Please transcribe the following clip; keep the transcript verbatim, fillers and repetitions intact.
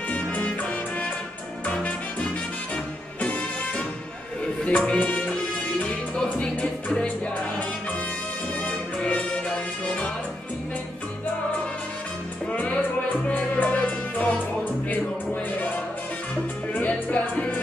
Ese que el infinito sin estrella, no me quiera tomar su inmensidad, pero el negro de tus ojos que no muera, y el camino.